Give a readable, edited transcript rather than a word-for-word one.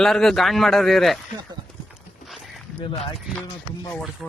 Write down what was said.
ಎಲ್ಲರಿಗೂ ಗಾಂಡ್ ಮಾಡೋರು ಇವ್ರೆ. ಇಲ್ಲ, ಆಕ್ಚುಲಿ ತುಂಬಾ.